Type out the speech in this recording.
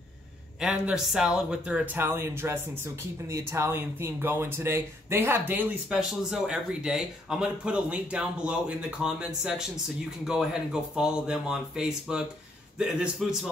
And their salad with their Italian dressing, so keeping the Italian theme going today. They have daily specials, though, every day. I'm going to put a link down below in the comment section so you can go ahead and go follow them on Facebook. This food smells